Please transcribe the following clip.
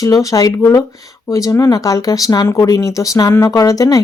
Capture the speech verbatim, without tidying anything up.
সাইডগুলো, ওই জন্য না কালকে আর স্নান করিনি। তো স্নান না করাতে না।